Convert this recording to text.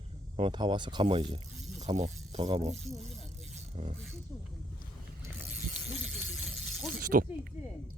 다 왔어. 감어 이제. 감어. 더 감어. 스톱.